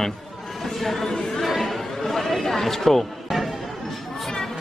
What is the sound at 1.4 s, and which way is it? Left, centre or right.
Chatter, centre.